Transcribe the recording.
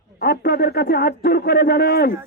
আপনাদের কাছে হাত জোড় করে জানাই।